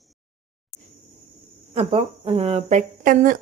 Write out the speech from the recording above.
അപ്പോൾ പെട്ടെന്ന്